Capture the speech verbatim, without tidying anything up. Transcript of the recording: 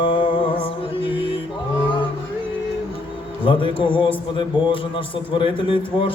Господи, помилуй. Владико Господи, Боже наш Сотворителю і Творче,